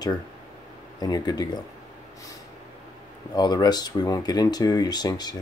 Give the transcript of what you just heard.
Enter, and you're good to go. All the rest we won't get into. Your syncs,